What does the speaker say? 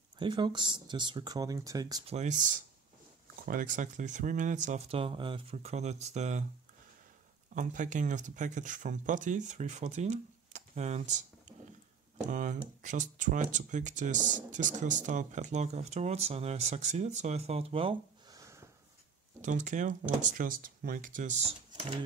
Hey folks, this recording takes place quite exactly 3 minutes after I've recorded the unpacking of the package from Putty 314, and I just tried to pick this disco style padlock afterwards and I succeeded, so I thought, well, don't care, let's just make this video.